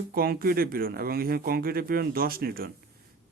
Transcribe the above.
কংক্রিটের পীড়ন এবং এখানে কংক্রিটের পীড়ন 10 নিউটন।